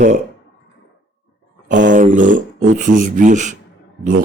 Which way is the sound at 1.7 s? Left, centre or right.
Right.